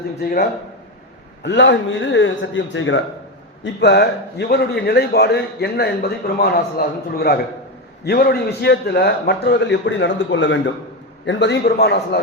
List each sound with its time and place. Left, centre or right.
0.2 s a man's voice: left